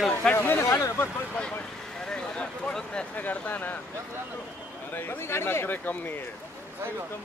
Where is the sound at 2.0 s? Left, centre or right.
Centre.